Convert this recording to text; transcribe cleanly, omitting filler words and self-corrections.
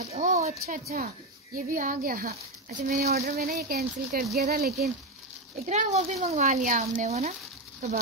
ओ अच्छा, ये भी आ गया। अच्छा, मैंने ऑर्डर में ना ये कैंसिल कर दिया था, लेकिन इतना वो भी मंगवा लिया हमने वो ना।